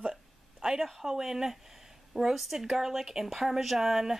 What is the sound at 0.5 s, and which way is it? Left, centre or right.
Speech, centre.